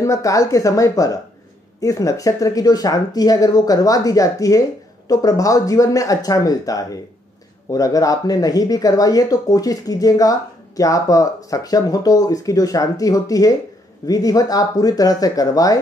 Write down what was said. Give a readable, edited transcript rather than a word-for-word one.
जन्म काल के समय पर इस नक्षत्र की जो शांति है अगर वो करवा दी जाती है तो प्रभाव जीवन में अच्छा मिलता है। और अगर आपने नहीं भी करवाई है तो कोशिश कीजिएगा कि आप सक्षम हो तो इसकी जो शांति होती है विधिवत आप पूरी तरह से करवाएं।